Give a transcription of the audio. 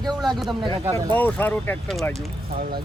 કેવું લાગ્યું તમને કાકા? બહુ સારું ટ્રેક્ટર લાગ્યું. સારું લાગ્યું.